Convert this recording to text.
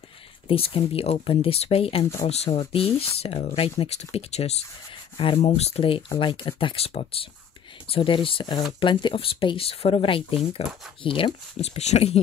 This can be opened this way, and also these right next to pictures are mostly like a tuckspots. So there is plenty of space for writing here, especially.